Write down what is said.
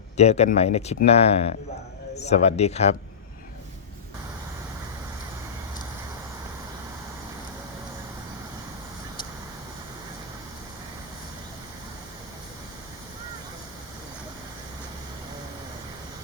เจอกันใหม่ในคลิปหน้า สวัสดีครับ